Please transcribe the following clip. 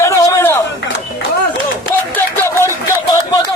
কেন হবে না? প্রত্যেকটা পরীক্ষা 5 বছর।